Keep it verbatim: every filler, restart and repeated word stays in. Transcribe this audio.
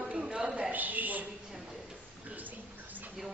We know that we will be tempted. You don't.